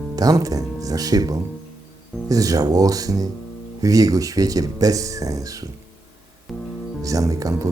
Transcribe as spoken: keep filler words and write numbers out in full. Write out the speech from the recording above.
Tamten za szybą jest żałosny, w jego świecie bez sensu. Zamykam.